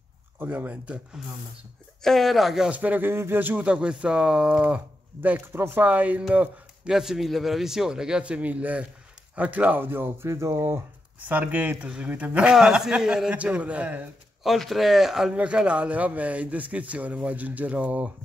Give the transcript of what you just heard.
Ovviamente. Ovviamente sì. E raga, spero che vi sia piaciuta questa deck profile. Grazie mille per la visione, grazie mille a Claudio, credo. Stargate, seguite il mio canale. Ah sì, hai ragione. Oltre al mio canale, vabbè, in descrizione mo aggiungerò.